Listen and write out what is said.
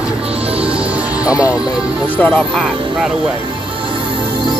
Come on, baby. Let's start off hot right away.